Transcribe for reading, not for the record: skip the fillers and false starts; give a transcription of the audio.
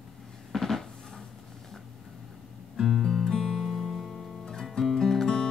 (no speech)